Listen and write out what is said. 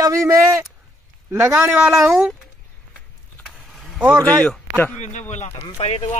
अभी मैं लगाने वाला हूँ। और।